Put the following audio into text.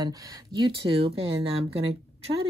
On YouTube, and I'm going to try to